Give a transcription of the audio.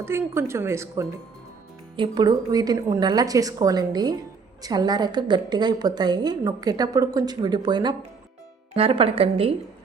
ఇంకొంచెం వేసుకోండి. ఇప్పుడు వీటిని ఉండల్లా చేసుకోవాలండి. చల్లారాక గట్టిగా అయిపోతాయి. నొక్కేటప్పుడు కొంచెం విడిపోయినా కంగారు పడకండి.